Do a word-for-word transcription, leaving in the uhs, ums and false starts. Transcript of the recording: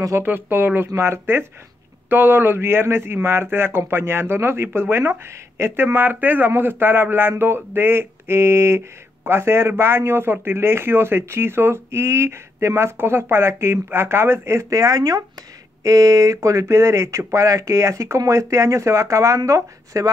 Nosotros todos los martes, todos los viernes y martes acompañándonos. Y pues bueno, este martes vamos a estar hablando de eh, hacer baños, sortilegios, hechizos y demás cosas para que acabes este año eh, con el pie derecho, para que así como este año se va acabando, se va.